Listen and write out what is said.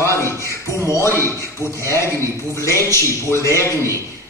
Pu mori, pu tegni, pu vleči, pu legni.